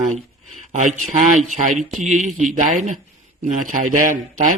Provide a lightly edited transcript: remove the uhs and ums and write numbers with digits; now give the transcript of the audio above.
យហើយឆាយឆាយនេះជាយដែនណាឆាយដែនតែ។